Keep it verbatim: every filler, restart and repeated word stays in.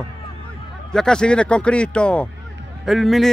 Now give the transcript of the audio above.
Y acá se viene con Cristo. El mili.